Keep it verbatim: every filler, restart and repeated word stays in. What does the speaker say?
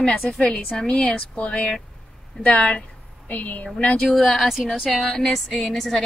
Me hace feliz a mí es poder dar eh, una ayuda, así no sea eh, necesaria.